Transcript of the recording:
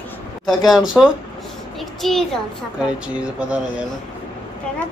اتھا کیا آنسو؟ ایک چیز آنساں۔ کیڑی چیز پتہ لگا نا؟ کہنا۔